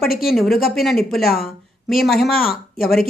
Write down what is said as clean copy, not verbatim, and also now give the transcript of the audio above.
ఇప్పటికీ నివురుగప్పిన నిప్పులా మీ మహిమ ఎవరికి.